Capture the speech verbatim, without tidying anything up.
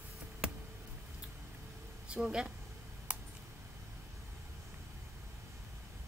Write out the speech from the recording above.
So we'll get.